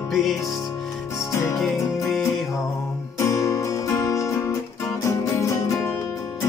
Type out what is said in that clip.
Beast is taking me home.